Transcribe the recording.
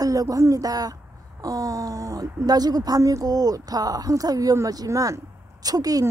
하려고 합니다. 낮이고 밤이고 다 항상 위험하지만 촉이.